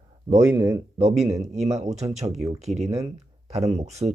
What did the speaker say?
너비는 2만 5천 척이요 길이는 다른 몫의